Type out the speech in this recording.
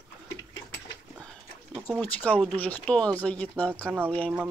Ну, кому цікаво дуже хто, зайдіть на канал, я і мамі.